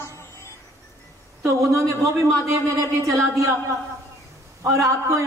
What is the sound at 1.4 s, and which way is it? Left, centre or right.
Speech, right.